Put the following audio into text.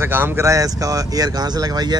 काम कराया इसका, एयर कहाँ से लगवाई है।